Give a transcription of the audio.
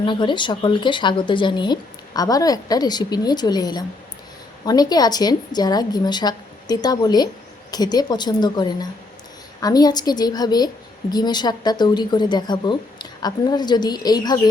রান্নাঘরে সকলকে স্বাগত জানিয়ে আবারও একটা রেসিপি নিয়ে চলে এলাম। অনেকে আছেন যারা গিমে শাক তেতা বলে খেতে পছন্দ করে না। আমি আজকে যেভাবে গিমে শাকটা তৈরি করে দেখাবো, আপনারা যদি এইভাবে।